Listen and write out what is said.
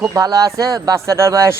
খুব ভালো আছে, বাচ্চাটার বয়স।